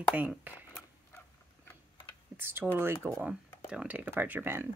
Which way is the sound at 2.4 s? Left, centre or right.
Centre.